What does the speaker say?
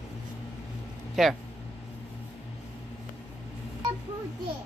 Here.